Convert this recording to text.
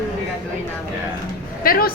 Gagawin namin. Pero.